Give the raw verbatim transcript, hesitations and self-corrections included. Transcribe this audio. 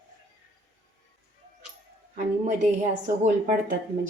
आणि मध्ये हे असं होल पाडतात म्हणजे.